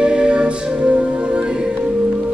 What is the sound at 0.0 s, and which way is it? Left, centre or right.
Music, right.